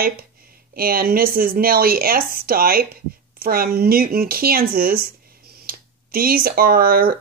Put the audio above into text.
And Mrs. Nellie S. Stipe from Newton, Kansas. These are